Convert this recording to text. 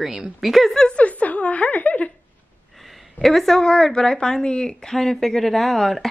Because this was so hard. It was so hard, but I finally kind of figured it out.